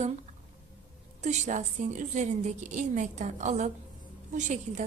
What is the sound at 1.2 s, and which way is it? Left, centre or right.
A woman's voice, right.